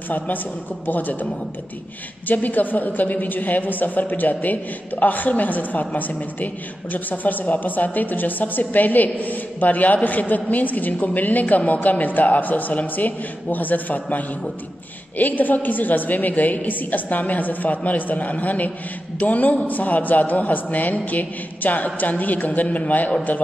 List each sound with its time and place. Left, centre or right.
0.8 s a woman's voice: left
2.2 s a woman's voice: left